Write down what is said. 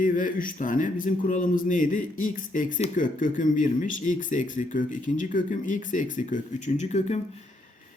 Ve 3 tane. Bizim kuralımız neydi? X eksi kök, köküm 1'miş. X eksi kök ikinci köküm. X eksi kök üçüncü köküm.